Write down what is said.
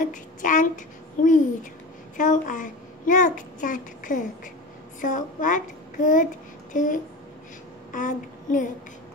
Can't read, so a nook can't cook. So what good to a nook?